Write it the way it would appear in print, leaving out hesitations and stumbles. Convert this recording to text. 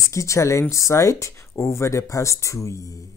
Challenge side over the past 2 years.